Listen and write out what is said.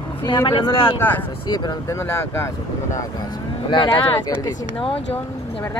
Sí, pero no le haga caso, sí, pero usted no le haga caso, usted no le haga caso. No le haga caso a lo que él dice. Porque si no, yo de verdad.